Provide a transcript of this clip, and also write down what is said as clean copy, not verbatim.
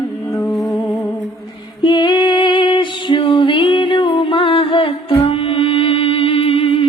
യേശുവിനു മഹത്വം.